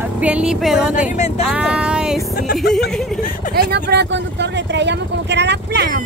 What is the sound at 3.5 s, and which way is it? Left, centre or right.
Speech, right.